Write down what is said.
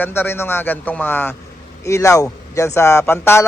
Ganda rin ng gantong mga ilaw dyan sa Pantalan.